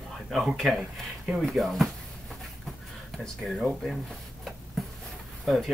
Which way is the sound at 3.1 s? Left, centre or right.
Centre.